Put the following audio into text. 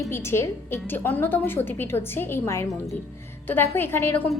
পীঠের একটি অন্যতম সতীপীঠ হচ্ছে এই মায়ের মন্দির। তো দেখো এখানে এরকম।